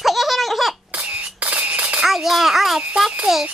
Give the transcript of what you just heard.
Put your hand on your hip. Oh yeah, oh that's sexy.